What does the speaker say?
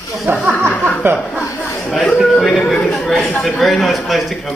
Space between the women's breasts. It's a very nice place to come.